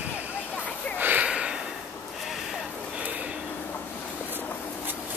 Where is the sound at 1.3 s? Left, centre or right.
Right.